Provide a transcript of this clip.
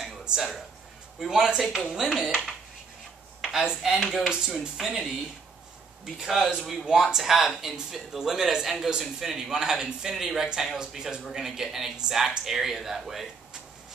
Etc. We want to take the limit as n goes to infinity because we want to have the limit as n goes to infinity. We want to have infinity rectangles because we're going to get an exact area that way.